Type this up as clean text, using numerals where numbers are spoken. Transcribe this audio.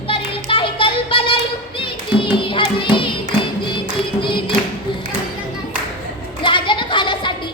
करील काही कल्पना युक्तीची. हाजी जी जी जी जी जी. राजन खानासाठी.